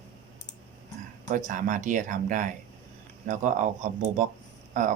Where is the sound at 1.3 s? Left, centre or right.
Right.